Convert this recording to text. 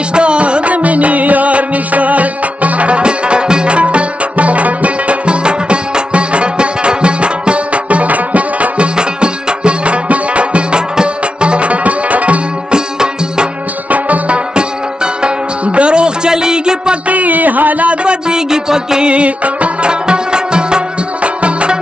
نشته، د مینې یار نشته۔ دروغ چلیږي پکې، حالات بدلیږي پکې۔